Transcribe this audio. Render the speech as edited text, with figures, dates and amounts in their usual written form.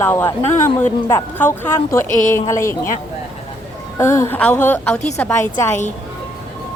เราอะหน้ามึนแบบเข้าข้างตัวเองอะไรอย่างเงี้ย เออ เอาเหอะเอาที่สบายใจ